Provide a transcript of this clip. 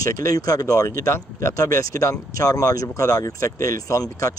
Şekilde yukarı doğru giden. Ya tabii eskiden kar marjı bu kadar yüksek değil. Son birkaç